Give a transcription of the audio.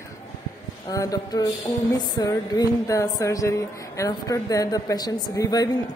Dr. Kurmi sir doing the surgery, and after that the patient's reviving.